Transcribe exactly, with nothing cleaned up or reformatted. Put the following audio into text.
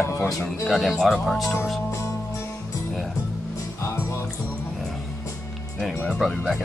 And forth from goddamn auto parts stores. Yeah. Yeah. Anyway, I'll probably be back.